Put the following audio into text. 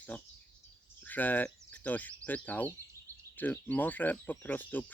To, że ktoś pytał, czy może po prostu.